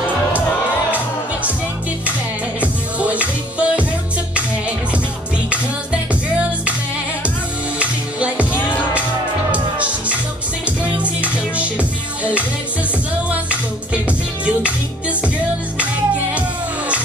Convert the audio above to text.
Shake it fast, boys wait for her to pass, because that girl is bad. Chick like you, she soaks in green tea lotion. Her legs are so outspoken. You'll think this girl is naked.